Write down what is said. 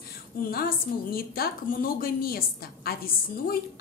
У нас, мол, не так много места, а весной